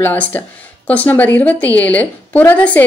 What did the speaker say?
Question number 27, புரத.